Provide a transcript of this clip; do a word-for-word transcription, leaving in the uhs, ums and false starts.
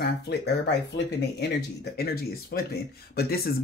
Flip. Everybody flipping their energy. The energy is flipping. But this is